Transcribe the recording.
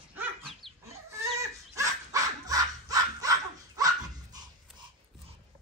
(no speech)